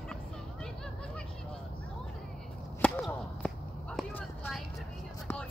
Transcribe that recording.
He just looked like he just pulled it. Oh, he was lying to me. He was like, "Oh.